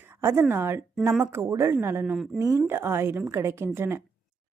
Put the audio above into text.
அதனால் நமக்கு உடல் நலனும் நீண்ட ஆயுளும் கிடைக்கின்றன.